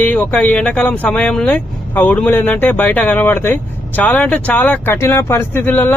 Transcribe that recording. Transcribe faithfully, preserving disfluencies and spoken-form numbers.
ఒక ఎండాకాలం సమయంలో ఆ ఉడుములు ఏంటంటే బయట కనబడతాయి. చాలా అంటే చాలా కఠిన పరిస్థితులలో.